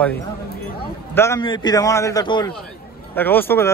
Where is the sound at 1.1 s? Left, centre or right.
Centre.